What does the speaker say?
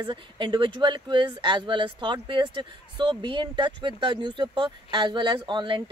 Individual quiz as well as thought based. So be in touch with the newspaper as well as online.